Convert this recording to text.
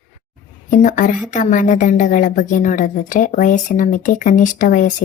ಇನ್ನು ಅರ್ಹತಾ ಮಾನದಂಡಗಳ ಬಗ್ಗೆ ನೋಡೋದಾದ್ರೆ, ವಯಸ್ಸಿನ ಮಿತಿ: ಕನಿಷ್ಠ ವಯಸ್ಸು.